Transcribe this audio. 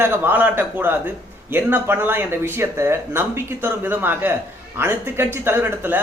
வாலாட்டக்கூடாது, என்ன பண்ணலாம் என்ற விஷயத்தை நம்பிக்கை தரும் விதமாக அனைத்து கட்சி தலைவரிடத்துல